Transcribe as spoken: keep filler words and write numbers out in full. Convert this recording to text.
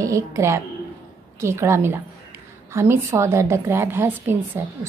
एक क्रैब, केकड़ा मिला। Hamid saw that the crab has pincer.